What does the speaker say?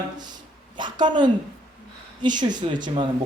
약간은 이슈일 수도 있지만 뭐.